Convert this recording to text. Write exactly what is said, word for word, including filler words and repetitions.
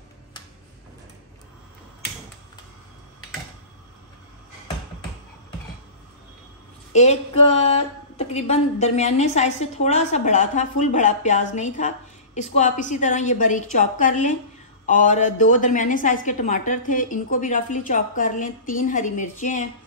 एक तकरीबन दरमियाने साइज से थोड़ा सा बड़ा था, फुल बड़ा प्याज नहीं था, इसको आप इसी तरह ये बारीक चॉप कर लें। और दो दरमियाने साइज़ के टमाटर थे, इनको भी रफली चॉप कर लें। तीन हरी मिर्चें हैं।